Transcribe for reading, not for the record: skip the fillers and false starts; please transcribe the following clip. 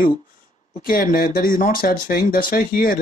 Okay, and that is not satisfying. That's why here